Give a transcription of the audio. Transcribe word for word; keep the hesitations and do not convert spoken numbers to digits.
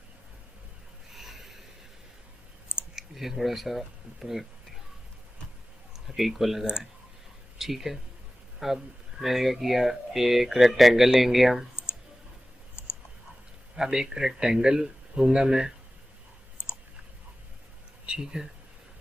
इसे थोड़ा सा ऊपर ताकि इक्वल नज़र आए, ठीक है। अब मैंने क्या किया, एक रेक्टेंगल लेंगे हम। अब एक रेक्टेंगल लूँगा मैं, ठीक है।